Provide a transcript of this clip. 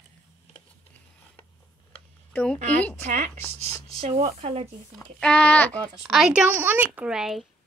Don't Add text. So what colour do you think it should be? Oh God, that's I don't want it grey.